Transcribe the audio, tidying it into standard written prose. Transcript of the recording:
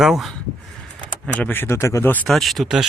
Żeby się do tego dostać. Tu też.